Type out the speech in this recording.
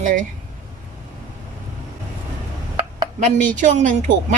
เลย มันมีช่วงหนึ่งถูกม